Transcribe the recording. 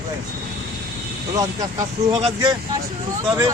চলো আজকে কাজ শুরু হোক, আজকে সুস্থ হবে।